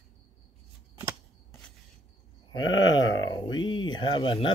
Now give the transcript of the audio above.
Well, we have another.